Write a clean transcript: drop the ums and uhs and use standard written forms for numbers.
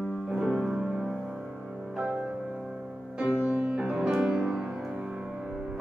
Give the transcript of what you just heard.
(no speech)